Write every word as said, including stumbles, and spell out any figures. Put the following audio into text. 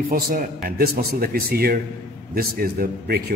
Fossa, and this muscle that we see here, this is the brachial.